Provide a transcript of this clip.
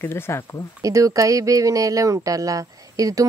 ಹಾಕಿದ್ರೆ ಸಾಕು. ಇದು ಕೈ ಬೇವಿನ ಎಲೆ ಉಂಟಲ್ಲ, ಇದು.